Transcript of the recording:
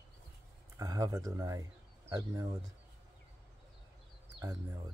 אהב אדוני עד מאוד, עד מאוד.